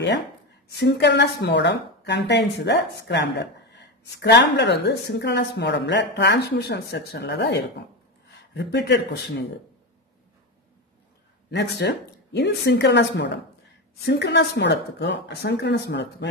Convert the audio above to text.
Synchronous modem contains the scrambler. Scrambler வந்து synchronous மோடம்ல transmission செக்ஷன்ல தான் இருக்கும். ரிப்பீட்டட் கொஸ்டின் இது. Next, in synchronous modem, synchronous மோடத்துக்கும் asynchronous மோடத்துக்கும்.